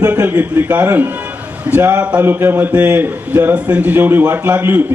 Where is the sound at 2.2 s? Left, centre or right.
Right.